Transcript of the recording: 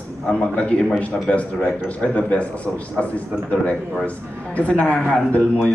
Ang nag emerge na best directors are the best assistant directors. Kasi nahahandle mo.